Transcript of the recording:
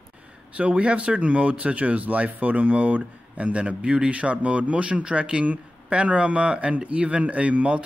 So we have certain modes such as live photo mode, and then a beauty shot mode, motion tracking, panorama, and even a